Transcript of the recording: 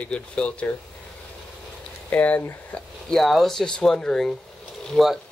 Good filter. And yeah, I was just wondering what